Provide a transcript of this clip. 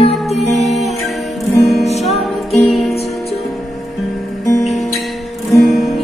সব কিছু।